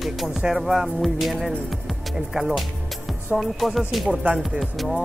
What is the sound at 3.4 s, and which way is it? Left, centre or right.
Music, centre.